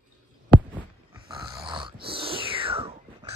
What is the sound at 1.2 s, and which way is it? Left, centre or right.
Dog, centre.